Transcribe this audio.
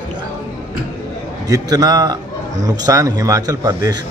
जितना नुकसान हिमाचल प्रदेश।